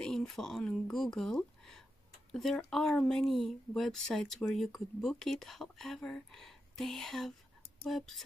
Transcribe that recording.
Info on Google. There are many websites where you could book it. However, they have websites.